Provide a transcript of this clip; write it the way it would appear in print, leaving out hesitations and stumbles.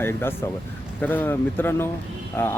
एकदा स्वागत. तर मित्रांनो,